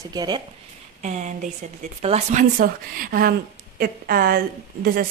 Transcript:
To get it, and they said that it's the last one, so this is.